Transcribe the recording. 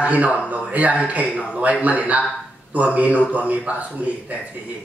hi nawn lo, ei a hi thei nawn lo ahih manin ah tua minu tua mipa sum hi teh ci hi.